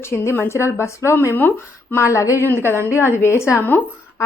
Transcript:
వచ్చింది. మంచిర్యాల బస్సులో మేము మా లగేజ్ ఉంది కదండి, అది వేసాము.